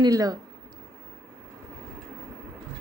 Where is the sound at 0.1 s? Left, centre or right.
Right.